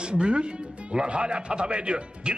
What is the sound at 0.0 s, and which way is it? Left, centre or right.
A man's voice, right.